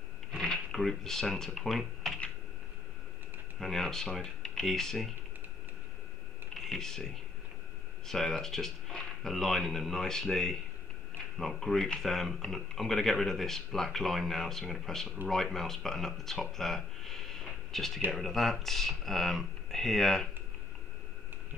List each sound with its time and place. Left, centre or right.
0.3 s a sound: centre
1.5 s speech: centre
3.5 s speech: centre
6.5 s speech: centre